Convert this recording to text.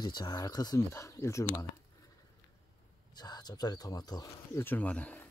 잘 컸습니다. 일주일 만에. 자, 짭짜리 토마토 일주일 만에.